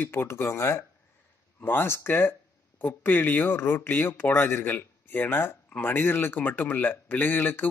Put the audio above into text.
போட்டுக்கோங்க. மாஸ்கை குப்பையிலேயோ ரோட்லேயோ போடாதீர்கள். ஏன்னா மனிதர்களுக்கு மட்டுமல்ல, விலங்குகளுக்கு.